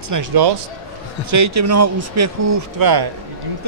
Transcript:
Než dost. Přeji ti mnoho úspěchů v tvé